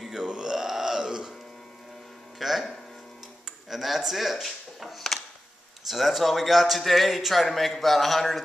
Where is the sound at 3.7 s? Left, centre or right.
Centre.